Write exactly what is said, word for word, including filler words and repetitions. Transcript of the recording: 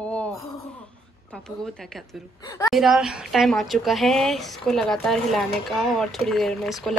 पापा को बता क्या तू। मेरा टाइम आ चुका है इसको लगातार हिलाने का और थोड़ी देर में इसको।